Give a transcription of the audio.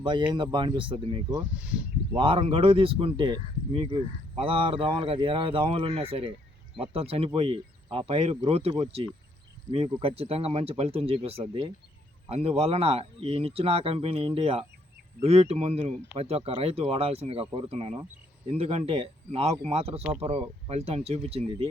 ఏందబ్బా అనిపిస్తుంది మీకు. వారం గడువు తీసుకుంటే మీకు 16 దోమలు కాదు 20 దోమలు ఉన్నా సరే మొత్తం చనిపోయి ఆ పైరు గ్రోత్కి వచ్చి మీకు ఖచ్చితంగా మంచి ఫలితం చూపిస్తుంది. అందువలన ఈ నిచ్చెన company India duet మందును ప్రతి ఒక్క రైతు వాడాల్సిందిగా కోరుతున్నాను. ఎందుకంటే నాకు మాత్రం సూపర్ ఫలితాన్ని చూపించింది ఇది.